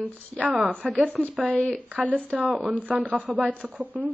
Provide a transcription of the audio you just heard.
Ja, vergesst nicht bei Calista und Sandra vorbeizugucken.